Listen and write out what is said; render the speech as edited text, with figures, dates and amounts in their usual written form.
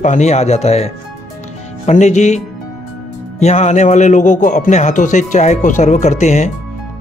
पानी आ जाता है। पंडित जी यहाँ आने वाले लोगों को अपने हाथों से चाय को सर्व करते हैं।